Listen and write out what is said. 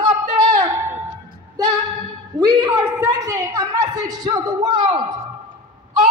Up there that we are sending a message to the world.